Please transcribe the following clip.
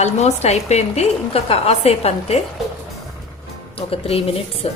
Almost అయిపోయింది, ఇంకా కాసేపు అంతే, ఒక 3 మినిట్స్.